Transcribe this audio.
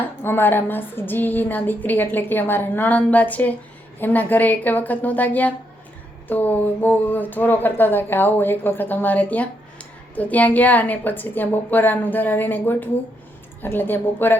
અમારા માસીજીના દીકરી એટલે કે અમારા નણંદબા છે, એમના ઘરે એક વખત નહોતા ગયા, તો બહુ થોરો કરતા હતા કે આવો એક વખત અમારે ત્યાં. તો ત્યાં ગયા અને પછી ત્યાં બપોરાનું ધરાર એને ગોઠવું, એટલે ત્યાં બપોરા.